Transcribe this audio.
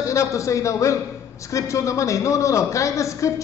Enough to say na, well, scripture naman eh. No. Kahit na scripture.